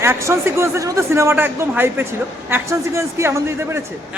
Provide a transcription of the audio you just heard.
Action সিকোয়েন্সের জন্য তো সিনেমাটা একদম হাইপে ছিল, অ্যাকশন সিকোয়েন্স কি আনন্দ দিতে পেরেছে?